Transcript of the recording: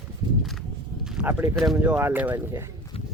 આપણી ફ્રેમ જો આ લેવાની છે.